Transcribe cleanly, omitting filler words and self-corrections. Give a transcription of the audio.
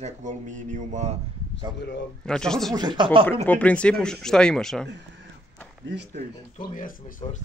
Nekog aluminijuma, tako. Znači, Samo da bude ravno, po principu šta imaš, a? Ništa više. U tom jeste majstorstvo.